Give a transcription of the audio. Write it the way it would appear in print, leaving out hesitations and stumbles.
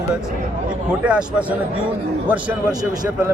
ही खोटे आश्वासनं देऊन वर्षानुवर्ष विषय प्रलंबित.